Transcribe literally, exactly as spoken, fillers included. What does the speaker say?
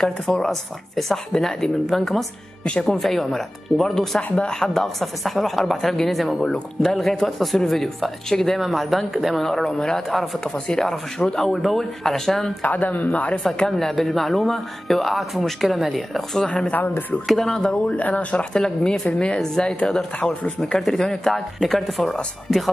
كارت فوري أصفر في سحب نقدي من بنك مصر مش هيكون في اي عمولات، وبرده سحبه حد أقصى في السحب الواحد أربعة آلاف جنيه زي ما بقول لكم، ده لغاية وقت تصوير الفيديو. ف check دايما مع البنك، دايما اقرا العمولات، اعرف التفاصيل، اعرف الشروط أول بأول، علشان عدم معرفة كاملة بالمعلومه يوقعك في مشكلة ماليه، خصوصا إحنا بنتعامل بفلوس. كده أنا أقدر أقول أنا شرحت لك مية في المية إزاي تقدر تحول فلوس من الكارت الائتماني بتاعك لكارت فوري أصفر. دي.